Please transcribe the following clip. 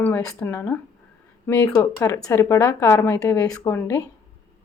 వేస్తున్నాను. మీకు సరిపడా కారం అయితే వేసుకోండి.